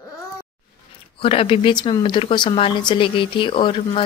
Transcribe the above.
और अभी बीच में मधुर को संभालने चली गई थी और।